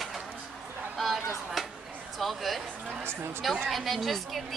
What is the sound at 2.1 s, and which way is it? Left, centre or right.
Speech, centre.